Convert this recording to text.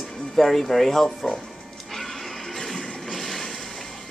Very, very helpful.